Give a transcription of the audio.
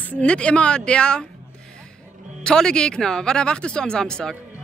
Nicht immer der tolle Gegner. Was erwartest du am Samstag?